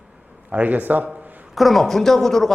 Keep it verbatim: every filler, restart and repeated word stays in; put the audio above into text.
알겠어? 그러면 분자 구조를.